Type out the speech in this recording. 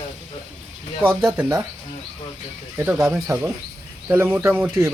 কত জাতের না? এটাও গাভীন ছাগল। তাহলে মোটামুটি।